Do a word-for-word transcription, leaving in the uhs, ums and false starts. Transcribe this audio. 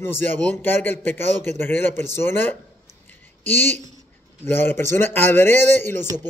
Nose Abón carga el pecado que trajera la persona y la, la persona adrede y lo soporta.